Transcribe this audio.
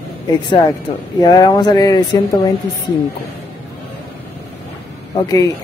Exacto. Y ahora vamos a leer el 125. Ok.